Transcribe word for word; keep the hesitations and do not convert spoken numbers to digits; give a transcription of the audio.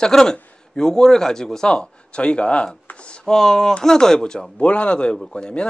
자, 그러면 요거를 가지고서 저희가 어, 하나 더 해보죠. 뭘 하나 더 해볼 거냐면.